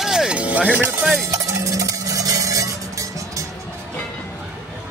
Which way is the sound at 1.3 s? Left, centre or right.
Right.